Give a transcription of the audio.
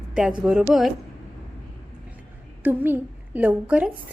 त्याचबरोबर तुम्ही लवकरच.